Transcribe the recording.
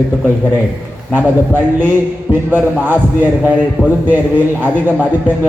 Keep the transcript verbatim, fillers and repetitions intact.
கொள்கிறேன். நமது பள்ளி பின்வரும் ஆசிரியர்கள் பொதுத் தேர்வில் அதிக மதிப்பெண்கள்.